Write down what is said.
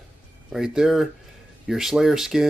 Right there, your Slayer skin.